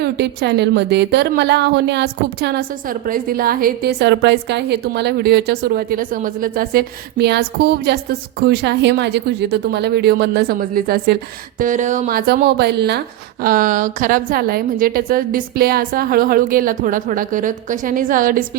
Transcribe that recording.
YouTube चॅनलमध्ये. तर मला आहोने आज खूप छान असं सरप्राईज दिलं आहे. ते सरप्राईज काय हे तुम्हाला व्हिडिओच्या सुरुवातीला समजलंच असेल. मी आज खूप जास्त खुश आहे. माझी खुशी तर तुम्हाला व्हिडिओमधनं समजलीच असेल. तर माझा मोबाईल ना खराब झाला आहे, म्हणजे त्याचा डिस्प्ले असा हळूहळू गेला थोडा थोडा करत. कशाने डिस्प्ले.